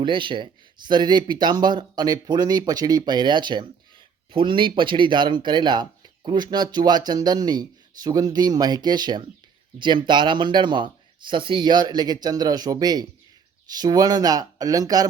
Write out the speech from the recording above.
ઝૂલે છે. શરીરે પીતાંબર અને ફૂલની પછડી પહેર્યા છે. ફૂલની પછડી ધારણ કરેલા કૃષ્ણ ચુવાચંદનની સુગંધથી મહેકે છે. જેમ તારામંડળમાં શશિયર એટલે કે ચંદ્ર શોભે, સુવર્ણના અલંકાર.